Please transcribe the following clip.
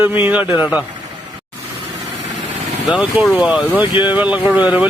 മീൻ കാട്ടിത്തരാട്ടാ. ഇതാണ് കൊഴുവ. ഇത് നോക്കിയേ, വെള്ളക്കൊഴുവ.